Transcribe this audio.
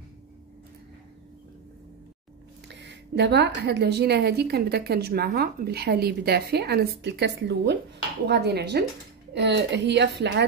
دابا هاد العجينة هادي كنبدا كنجمعها بالحليب دافئ. أنا زدت الكاس الأول وغادي نعجن. هي في العادة.